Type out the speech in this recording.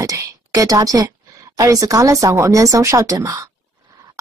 တယ်။ကဲဒါဖြင့်အဲ့ဒီစကားလက်ဆောင်ကိုအမြန်ဆုံးလျှောက်တင်ပါ။